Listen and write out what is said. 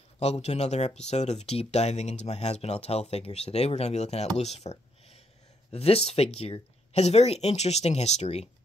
Welcome to another episode of Deep Diving into my Hazbin Hotel figures. Today we're going to be looking at Lucifer. This figure has a very interesting history.